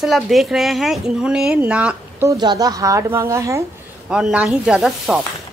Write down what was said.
आप देख रहे हैं इन्होंने ना तो ज़्यादा हार्ड मांगा है और ना ही ज़्यादा सॉफ्ट।